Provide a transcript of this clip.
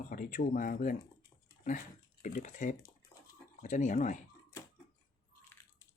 ขอทิชชู่มาเพื่อน นะปิดด้วยเทป มันจะเหนียวหน่อย